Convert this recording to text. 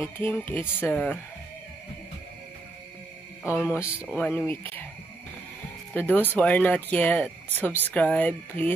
I think it's almost 1 week. To those who are not yet subscribed, please.